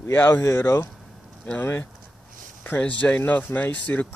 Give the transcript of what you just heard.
We out here though. You know what I mean? Prince J Nuff, man. You see the